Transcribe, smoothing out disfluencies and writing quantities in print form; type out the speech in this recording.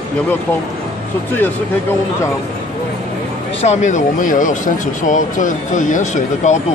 有没有通？所以这也是可以跟我们讲，下面的我们也有 sensor 说这盐水的高度。